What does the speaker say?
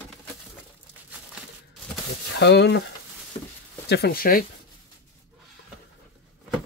The cone, different shape.